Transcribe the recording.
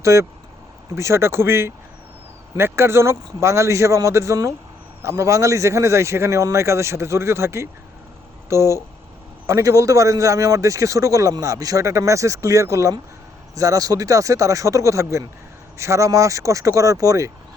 অতএব বিষয়টা খুবই ন্যাক্কারজনক বাঙালি হিসেবে আমাদের জন্য। আমরা বাঙালি যেখানে যাই সেখানে অন্যায় কাজের সাথে জড়িত থাকি। তো অনেকে বলতে পারেন যে আমি আমার দেশকে ছোটো করলাম না, বিষয়টা একটা মেসেজ ক্লিয়ার করলাম। যারা সৌদিতে আছে তারা সতর্ক থাকবেন। সারা মাস কষ্ট করার পরে।